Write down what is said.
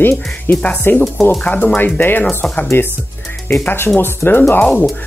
E está sendo colocada uma ideia na sua cabeça. Ele está te mostrando algo.